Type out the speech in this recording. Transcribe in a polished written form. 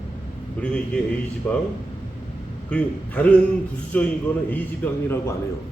그리고 이게 A 지방. 그리고 다른 부수적인 거는 A 지방이라고 안 해요.